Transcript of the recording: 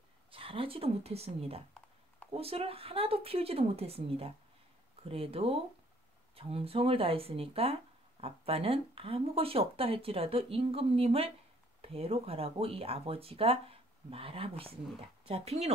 자라지도 못했습니다. 꽃을 하나도 피우지도 못했습니다. 그래도 정성을 다했으니까 아빠는 아무 것이 없다 할지라도 임금님을 뵈러 가라고 이 아버지가 말하고 있습니다. 자, 핑인.